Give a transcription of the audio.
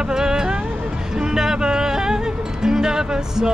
And ever and ever so.